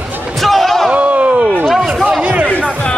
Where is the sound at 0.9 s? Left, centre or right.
Right.